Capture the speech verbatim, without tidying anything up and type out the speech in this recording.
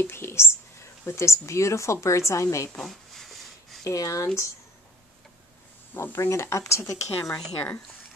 Piece with this beautiful bird's eye maple, and we'll bring it up to the camera here.